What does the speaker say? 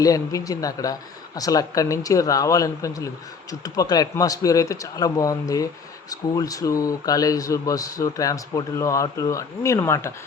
అనిపించింది అక్కడ. అసలు అక్కడి నుంచి రావాలనిపించలేదు. చుట్టుపక్కల అట్మాస్ఫియర్ అయితే చాలా బాగుంది. Schools, colleges, bus, ట్రాన్స్పోర్ట్లు, ఆటోలు అన్నీ అన్నమాట.